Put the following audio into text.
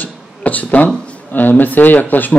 Açıdan meseleye yaklaşma.